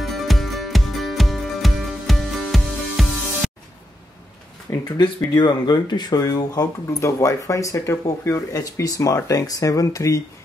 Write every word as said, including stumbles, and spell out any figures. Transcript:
In today's video, I'm going to show you how to do the Wi-Fi setup of your H P Smart Tank seven three.